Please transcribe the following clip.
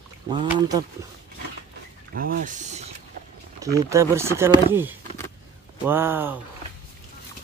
Mantap. Awas. Kita bersihkan lagi. Wow.